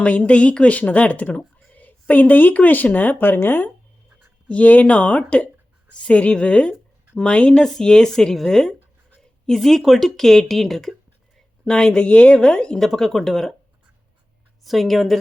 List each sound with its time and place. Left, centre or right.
0.3 s a woman's voice: centre
4.4 s a woman's voice: left; by 13.5 s centre
14.6 s a woman's voice: centre